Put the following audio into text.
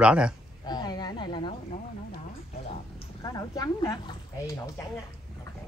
Đỏ nè. Cái này là nổ đỏ. Có nổ trắng nữa. Cây nổ trắng á.